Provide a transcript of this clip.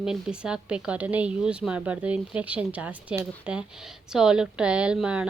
ಮೇಲೆ ಬಿಸಾಕಬೇಕು, ಅದನ್ನೇ ಯೂಸ್ ಮಾಡಬಾರ್ದು, ಇನ್ಫೆಕ್ಷನ್ ಜಾಸ್ತಿ ಆಗುತ್ತೆ. ಸೊ ಅವಳಿಗೆ ಟ್ರಯಲ್ ಮಾಡೋಣ.